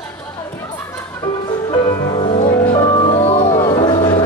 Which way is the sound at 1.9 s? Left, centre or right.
Centre.